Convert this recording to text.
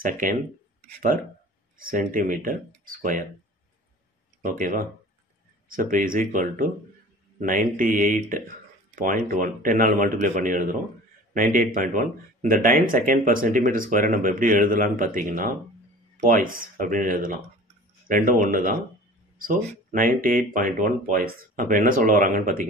Second per centimetre square. ஓகேவா? So இப்போ is equal to 98.1, 10ஆல் multiply பண்ணி எழுதுகிறோம், 98.1. இந்த dyne second per centimetre ஸ்கொயரை நம்ம எப்படி எழுதலாம்னு பார்த்தீங்கன்னா பாய்ஸ் அப்படின்னு எழுதலாம். ரெண்டும் ஒன்று தான். So 98.1 boys. அப்போ என்ன சொல்ல வராங்கன்னு பார்த்தீங்கன்னா